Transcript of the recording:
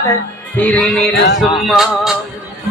திருநிறு சும்மா.